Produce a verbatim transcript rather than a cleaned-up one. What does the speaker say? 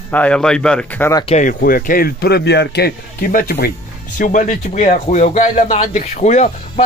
هاي الله يبارك، راه كاين خويا، كاين ال première، كاين كيما تبغي، السومه اللي تبغيها خويا، وكاع الا ما عندكش خويا. ما.